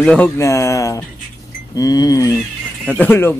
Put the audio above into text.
Tulog na. Natulog.